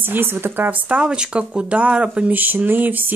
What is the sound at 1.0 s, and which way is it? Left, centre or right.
Speech, right.